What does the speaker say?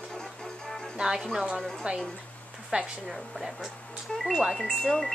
Now I can no longer claim perfection or whatever. Ooh, I can still.